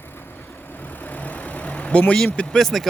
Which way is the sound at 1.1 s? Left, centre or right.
Left.